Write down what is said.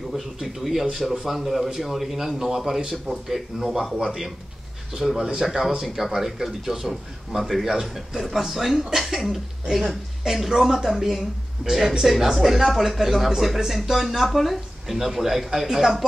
Que sustituía el celofán de la versión original no aparece porque no bajó a tiempo. Entonces el ballet se acaba sin que aparezca el dichoso material. Pero pasó en Roma también. En Nápoles, perdón, que se presentó en Nápoles. En Nápoles. Y tampoco.